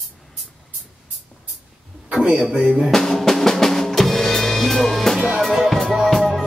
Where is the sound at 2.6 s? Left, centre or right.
Centre.